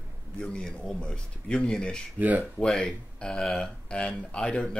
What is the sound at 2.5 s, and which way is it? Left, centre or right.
Speech, centre.